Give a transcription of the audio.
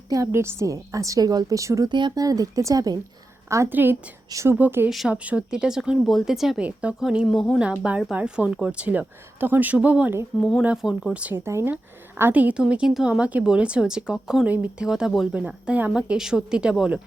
Updates নিয়ে। আজকের গল্পের শুরুতে আপনারা দেখতে যাবেন আদ্রিত শুভকে সব সত্যিটা যখন বলতে যাবে তখনই মোহনা বারবার ফোন করছিল। তখন শুভ বলে, মোহনা ফোন করছে তাই না? আদি, তুমি কিন্তু আমাকে বলেছো যে কখনোই মিথ্যে কথা বলবে না, তাই আমাকে সত্যিটা বলো।